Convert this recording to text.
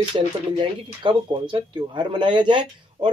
इस चैनल पर मिल जाएंगी कि कब कौन सा त्योहार मनाया जाए और।